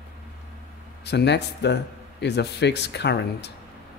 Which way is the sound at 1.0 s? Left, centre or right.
Left.